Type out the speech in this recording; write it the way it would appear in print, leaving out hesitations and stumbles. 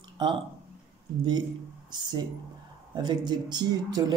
A, B, C, avec des petites